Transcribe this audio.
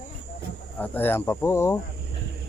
At ayan pa po oh.